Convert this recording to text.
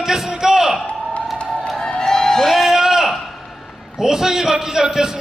않겠습니까? 그래야 고성이 바뀌지 않겠습니까?